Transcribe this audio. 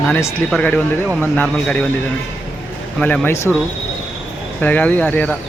ನಾನೇ ಸ್ಲೀಪರ್ ಗಾಡಿ ಒಂದಿದೆ, ಒಮ್ಮೆ ನಾರ್ಮಲ್ ಗಾಡಿ ಒಂದಿದೆ ನೋಡಿ. ಆಮೇಲೆ ಮೈಸೂರು, ಬೆಳಗಾವಿ, ಹರಿಹರ.